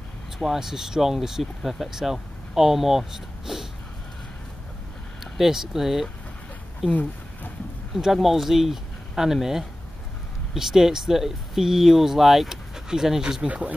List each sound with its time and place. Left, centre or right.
0.4 s speech: centre
5.2 s speech: centre
6.9 s a sound: left
7.9 s speech: centre
13.5 s speech: right